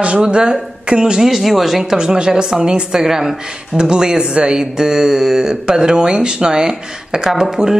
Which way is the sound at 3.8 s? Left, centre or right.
Right.